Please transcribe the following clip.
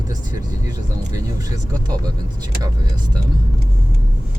Stwierdzili, że zamówienie już jest gotowe, więc ciekawy jestem.